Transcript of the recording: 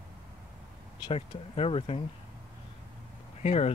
Checked everything. Here.